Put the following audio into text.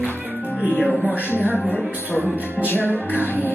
Eu, Moșneagul, sunt cel care.